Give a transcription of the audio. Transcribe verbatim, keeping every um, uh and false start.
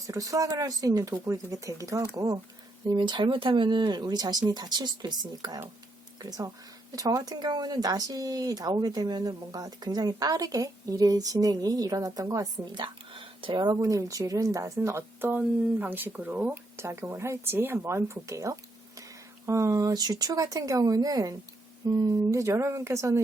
수확을 할 수 있는 도구이게 되기도 하고 아니면 잘못하면은 우리 자신이 다칠 수도 있으니까요. 그래서 저 같은 경우는 낫이 나오게 되면은 뭔가 굉장히 빠르게 일의 진행이 일어났던 것 같습니다. 자, 여러분의 일주일은 낫은 어떤 방식으로 작용을 할지 한번 볼게요. 어, 주초 같은 경우는 음, 근데 여러분께서는